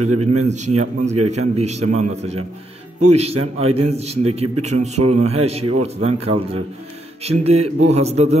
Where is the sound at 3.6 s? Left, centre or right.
Right.